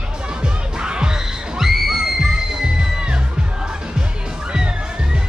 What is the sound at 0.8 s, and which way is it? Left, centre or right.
Music, right.